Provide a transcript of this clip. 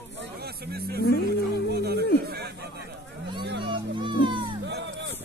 Ja sam mislio.